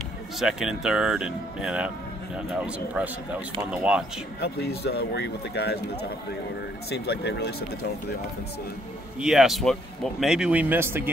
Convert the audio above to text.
Second and third, and man, that was impressive. That was fun to watch. How pleased were you with the guys in the top of the order? It seems like they really set the tone for the offense. Yes, what maybe we missed the game.